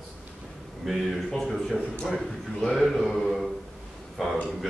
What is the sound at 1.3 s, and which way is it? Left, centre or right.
A man's voice, centre.